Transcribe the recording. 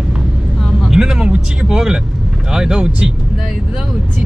ஆமா. இன்னும் நம்ம உச்சிக்கு போகல. இதோ உச்சி. இதுதான் உச்சி.